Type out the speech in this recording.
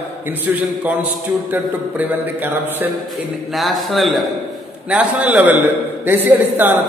Institution constituted to prevent corruption in national level. National ലെവലിൽ ദേശീയ അടിസ്ഥാനത്തിൽ.